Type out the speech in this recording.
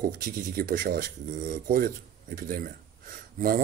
Тільки-тільки почалась ковід, епідемія. Моя